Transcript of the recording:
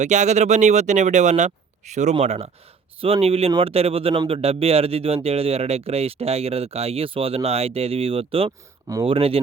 Okay, ಹಾಗಾದರೆ ಬನ್ನಿ ಇವತ್ತಿನ ವಿಡಿಯೋವನ್ನು ಶುರು ಮಾಡೋಣ. ಸೊ ನೀವಿಲ್ಲಿ ನೋಡ್ತಾ ಇರ್ಬೋದು, ನಮ್ಮದು ಡಬ್ಬಿ ಹರಿದಿದ್ವಿ ಅಂತ ಹೇಳಿದ್ವಿ, 2 ಎಕರೆ ಇಷ್ಟೇ ಆಗಿರೋದಕ್ಕಾಗಿ. ಸೊ ಅದನ್ನು ಆಯ್ತಾ ಇದೀವಿ ಇವತ್ತು ಮೂರನೇ ದಿನ.